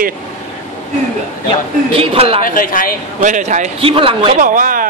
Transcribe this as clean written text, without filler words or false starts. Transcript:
ขี้พลัง ไม่เคยใช้ ไม่เคยใช้ ขี้พลัง เขาบอกว่า